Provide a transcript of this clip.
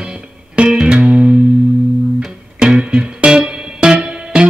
(no speech)